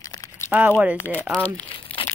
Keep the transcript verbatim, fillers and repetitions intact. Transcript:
Uh, what is it? Um,